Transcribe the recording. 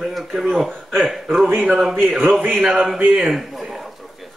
Capito? Rovina l'ambiente, rovina l'ambiente.